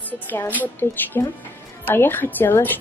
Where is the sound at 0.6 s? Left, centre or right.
Left.